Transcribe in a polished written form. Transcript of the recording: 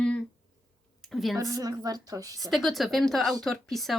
Więc O różnych wartościach. Z tego co wiem, to autor pisał.